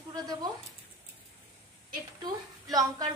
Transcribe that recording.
গুঁড়ো দেবো, একটু লঙ্কার।